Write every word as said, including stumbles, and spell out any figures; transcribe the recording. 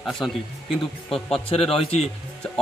ଆସନ୍ତି, କିନ୍ତୁ ପଛରେ ରହିଛି।